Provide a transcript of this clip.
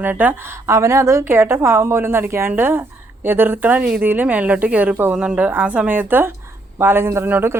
പറഞ്ഞിട്ട് അവനത് കേട്ട ഭാവം പോലും നടിക്കാണ്ട് എതിർക്കണ രീതിയിൽ മേളിലോട്ട് കയറി പോകുന്നുണ്ട്. ആ സമയത്ത് ബാലചന്ദ്രനോട്.